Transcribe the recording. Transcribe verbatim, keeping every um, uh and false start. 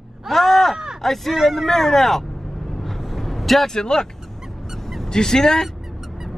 Ah! I see it in the mirror now. Jackson, look. Do you see that?